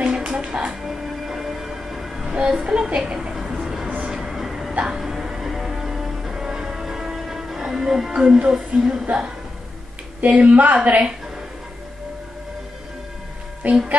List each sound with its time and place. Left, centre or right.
0.0 s music: centre
0.8 s train: centre
2.3 s a woman's voice: centre
3.1 s a sound: centre
4.0 s train: centre
4.8 s music: centre
10.2 s a woman's voice: right
13.6 s speech: right